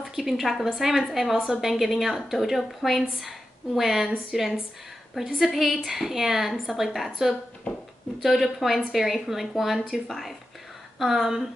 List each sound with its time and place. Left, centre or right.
0.0 s a woman's voice: centre
11.0 s speech: centre